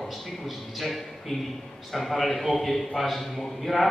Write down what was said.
Costi, come si dice, quindi stampare le copie quasi in modo mirato.